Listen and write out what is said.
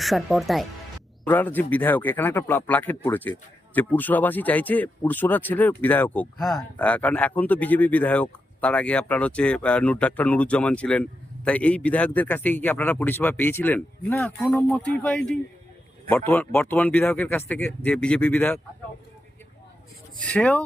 পর্দায়। পুরশুড়ার যে বিধায়ক, এখানে একটা প্লাকেট পড়েছে যে পুরশুড়াবাসী চাইছে পুরশুড়ার ছেলে বিধায়ক হোক। হ্যাঁ। কারণ এখন তো বিজেপি বিধায়ক, তার আগে আপনার হচ্ছে ডাক্তার নুরুজ্জামান ছিলেন। তাই এই বিধায়কদের কাছ থেকে কি আপনারা পরিষেবা পেয়েছিলেন? না, কোনো মতেই পাইনি। বর্তমান বিধায়কের কাছ থেকে, যে বিজেপি বিধায়ক? সেও।